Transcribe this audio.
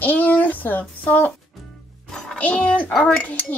And some salt. And our